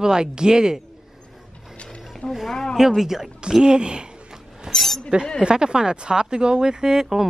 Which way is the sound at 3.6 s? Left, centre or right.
Right.